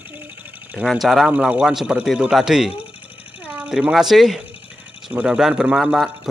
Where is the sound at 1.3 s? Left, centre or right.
Centre.